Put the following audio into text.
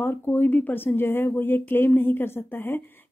और कोई भी पर्सन जो है वो ये क्लेम नहीं कर सकता है।